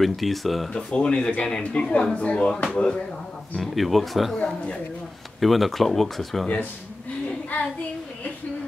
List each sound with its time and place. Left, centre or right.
0.0 s speech: centre
0.7 s speech: centre
3.5 s speech: centre
5.4 s speech: centre
6.4 s speech: left